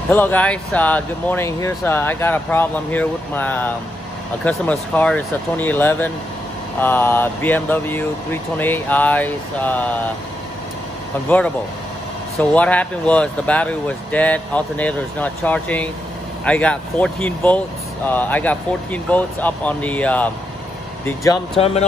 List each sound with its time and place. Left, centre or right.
0.1 s speech: centre
11.2 s speech: centre